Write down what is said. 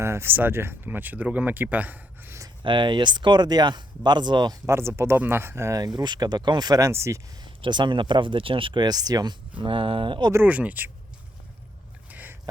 W sadzie tu macie drugą ekipę. Jest Kordia, bardzo, bardzo podobna gruszka do konferencji. Czasami naprawdę ciężko jest ją odróżnić.